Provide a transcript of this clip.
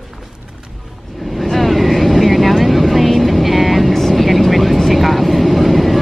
We are now in the plane and getting ready to take off.